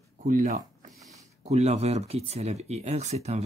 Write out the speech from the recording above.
كل verbe كيتسالى ب IR, c'est un.